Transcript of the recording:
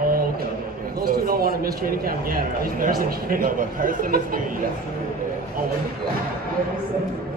Oh, okay. Those two don't want to miss training camp again, or at least Parison. No, but Parison was here yesterday. Oh, was he? Yeah.